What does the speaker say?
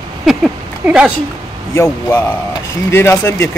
Gashi. Yawwa, shi dai na san bai.